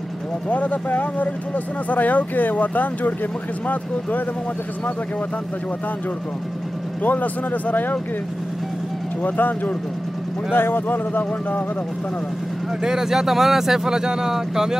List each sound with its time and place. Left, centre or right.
0.5 s speech: left
7.0 s speech: left
9.2 s speech: left
10.5 s speech: left
12.8 s speech: centre